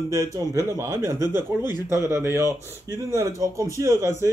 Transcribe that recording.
좀 별로 마음에 안 든다, 꼴보기 싫다 그러네요. 이런 날은 조금 쉬어가세요.